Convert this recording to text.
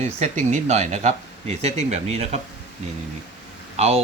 Setting นิดหน่อยนะครับ นี่ setting แบบนี้นะครับ นี่นี่นี่เอา